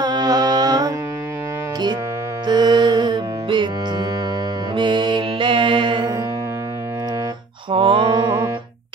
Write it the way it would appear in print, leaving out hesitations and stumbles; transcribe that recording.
کت بدھ ملے ہوں۔